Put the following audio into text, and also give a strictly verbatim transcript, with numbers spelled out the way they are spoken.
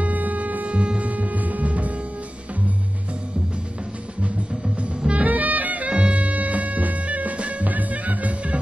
(no speech)